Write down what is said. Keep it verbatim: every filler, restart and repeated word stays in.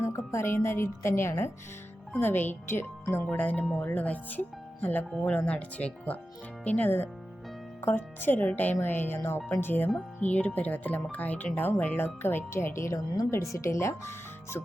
എന്നൊക്കെ പറയുന്ന രീതി തന്നെയാണ്. ഒന്ന് വെയിറ്റ് ഒന്നും കൂടെ അതിന്റെ മുകളിൽ വെച്ച് നല്ലപോലെ ഒന്ന് അടച്ച് വെക്കുക. പിന്നെ അത് കുറച്ചൊരു ടൈം കഴിഞ്ഞ് ഒന്ന് ഓപ്പൺ ചെയ്യുമ്പോൾ ഈ ഒരു പരുവത്തിൽ നമുക്കായിട്ടുണ്ടാവും. വെള്ളമൊക്കെ വറ്റി അടിയിലൊന്നും പിടിച്ചിട്ടില്ല.